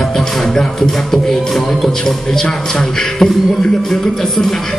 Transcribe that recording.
ทหารราบผู้รักตัวเองน้อยกว่าชนในชาติชัยเพราะรู้ว่าเลือดเนื้อก็จะสละ